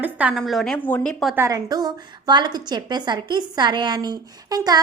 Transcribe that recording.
స్థానంలోనే ఉండిపోతారంటూ వాళ్ళకు చెప్పేసరికి సరే అని ఇంకా.